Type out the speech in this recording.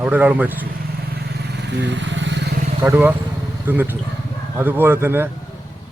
അവിടെ ഒരാൾ മരിച്ചു ഈ കടുവ തിന്നിട്ട്. അതുപോലെ തന്നെ.